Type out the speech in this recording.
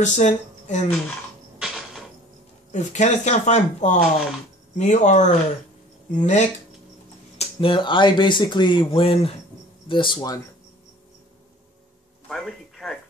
Person, and if Kenneth can't find me or Nick, then I basically win this one. Why would he text?